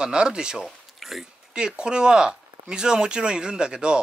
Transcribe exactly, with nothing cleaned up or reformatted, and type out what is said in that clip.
なるでしょう。はい。でこれは水はもちろんいるんだけど。